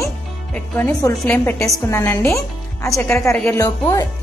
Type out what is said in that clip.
పెట్టుకొని full flame పెట్టేసుకున్నానండి. ఆ చక్కెర కరిగేలోపు